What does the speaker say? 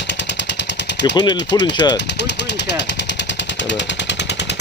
يكون الفول انشال. كل فول انشال. تمام.